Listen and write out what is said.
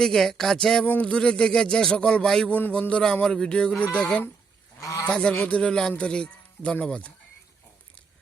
দিকে কাছে এবং দূরে থেকে যে সকল ভাই বোন বন্ধুরা আমার ভিডিওগুলি দেখেন, তাদের প্রতি রইল আন্তরিক ধন্যবাদ।